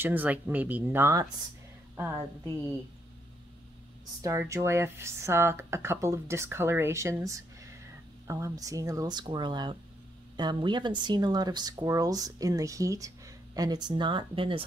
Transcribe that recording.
Like maybe knots. The Starjoy, I saw a couple of discolorations. Oh, I'm seeing a little squirrel out. We haven't seen a lot of squirrels in the heat, and it's not been as